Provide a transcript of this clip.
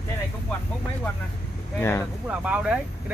Cây này cũng hoành bốn mấy hoành nè. Cây này là cũng là bao đế.